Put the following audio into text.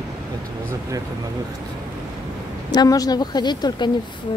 Этого запрета на выход. Нам можно выходить только не в